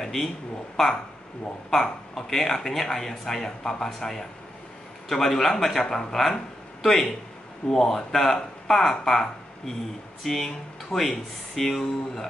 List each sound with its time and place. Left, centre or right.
0.0 s a sound: centre
1.7 s speech: centre
5.9 s speech: centre